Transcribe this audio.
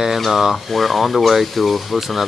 And we're on the way to Lussinatt.